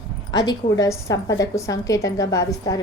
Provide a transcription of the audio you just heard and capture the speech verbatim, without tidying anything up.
అది కూడా సంపదకు సంకేతంగా భావిస్తారు.